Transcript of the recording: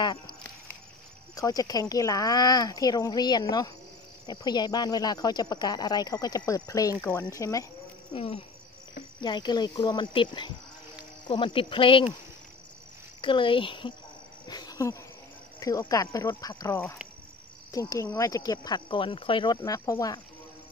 เขาจะแข่งกีฬาที่โรงเรียนเนาะแต่ผู้ใหญ่บ้านเวลาเขาจะประกาศอะไรเขาก็จะเปิดเพลงก่อนใช่ไหม ยายก็เลยกลัวมันติดเพลง ก็เลย ถือโอกาสไปรดผักรอ จริงๆว่าจะเก็บผักก่อนค่อยรดนะ เพราะว่า